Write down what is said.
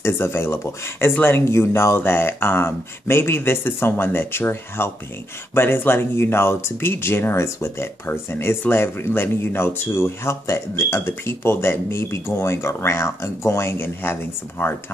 Is available. It's letting you know that maybe this is someone that you're helping, but it's letting you know to be generous with that person. It's letting you know to help the people that may be going around and going and having some hard